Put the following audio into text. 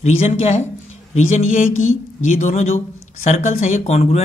Reason क्या है? Reason ये है कि ये दोनों जो सर्कल्स हैं ये कॉन्ग्रुएंट।